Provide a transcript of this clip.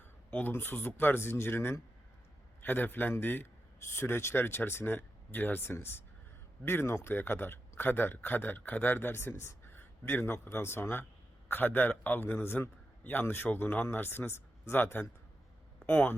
Olumsuzluklar zincirinin hedeflendiği süreçler içerisine girersiniz. Bir noktaya kadar kader, kader, kader dersiniz. Bir noktadan sonra kader algınızın yanlış olduğunu anlarsınız. Zaten o an.